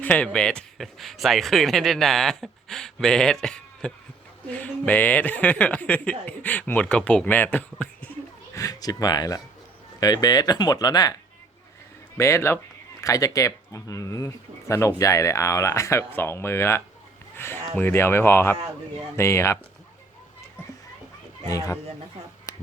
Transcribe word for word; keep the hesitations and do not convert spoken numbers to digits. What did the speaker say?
เบส ใส่คืนให้ด้วยนะ เบส เบส หมดกระปุกแน่ตัว ชิบหายละ เฮ้ยเบสหมดแล้วนะ เบสแล้วใครจะเก็บอื้อหือสนุกใหญ่เลยเอาละ สองมือละ มือเดียวไม่พอครับ เก้าเดือน นี่ครับ นี่ครับ เก้าเดือนนะครับ